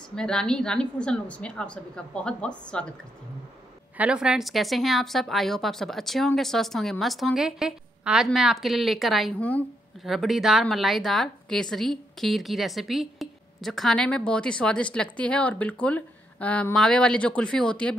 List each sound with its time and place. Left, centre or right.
0.1 s a woman's voice: centre
3.9 s a woman's voice: centre